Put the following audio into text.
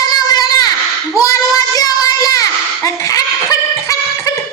नवऱ्याला बोलवा जेवायला. खाट खट खाट खट.